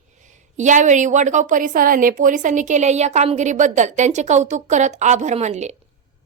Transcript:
यावेळी वडगाव परिसराने पोलिसांनी केलेल्या या कामगिरीबद्दल त्यांचे कौतुक करत आभार मानले.